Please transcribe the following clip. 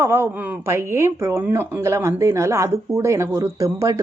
அவள் பையன் பொண்ணும் இங்கெல்லாம் வந்ததுனால அது கூட எனக்கு ஒரு தெம்பாட்டு.